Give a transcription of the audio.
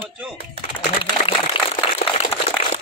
बच्चों।